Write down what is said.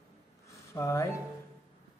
5.